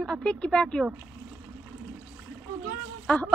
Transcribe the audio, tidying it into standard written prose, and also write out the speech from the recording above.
I piggyback you.